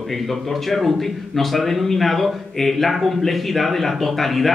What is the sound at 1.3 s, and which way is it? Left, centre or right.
A man's voice, centre.